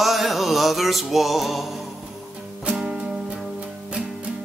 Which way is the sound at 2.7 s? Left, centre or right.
Centre.